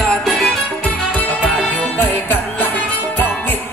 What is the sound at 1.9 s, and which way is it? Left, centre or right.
Music, left.